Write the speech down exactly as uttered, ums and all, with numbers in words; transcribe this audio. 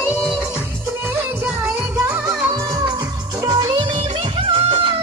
ले जाएगा डोली में बिठा।